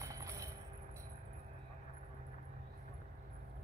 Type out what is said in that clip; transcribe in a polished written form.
(no speech)